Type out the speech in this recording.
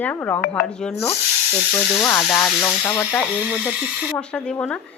রং হওয়ার জন্য। এরপরে দেবো আদা আর লঙ্কা বাটা। এর মধ্যে কিচ্ছু মশলা দেবো না।